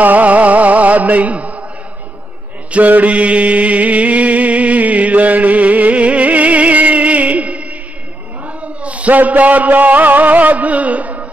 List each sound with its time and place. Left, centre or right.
0.0 s music: right
2.7 s mantra: right
8.5 s a man's voice: right